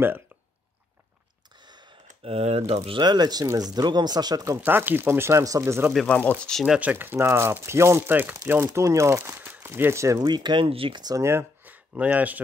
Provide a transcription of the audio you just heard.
Dobrze, lecimy z drugą saszetką. Tak, i pomyślałem sobie, zrobię wam odcineczek na piątek, piątunio, wiecie, weekendzik, co nie? No ja jeszcze